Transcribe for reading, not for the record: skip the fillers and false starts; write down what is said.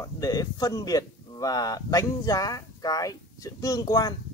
Để phân biệt và đánh giá cái sự tương quan.